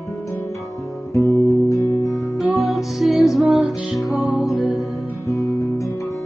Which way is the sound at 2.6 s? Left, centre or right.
Centre.